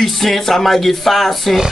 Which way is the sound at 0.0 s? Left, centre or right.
Centre.